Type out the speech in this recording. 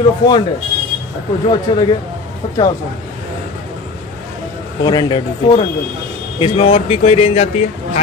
400 आपको जो अच्छे लगे सब 400। 400 rupees. 400। इसमें और भी कोई रेंज आती है?